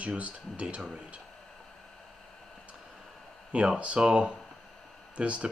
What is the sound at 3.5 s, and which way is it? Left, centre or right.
Speech, right.